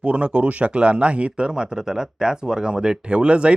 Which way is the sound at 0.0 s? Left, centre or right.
Right.